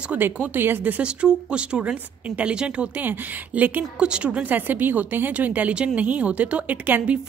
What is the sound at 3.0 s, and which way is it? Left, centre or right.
Speech, right.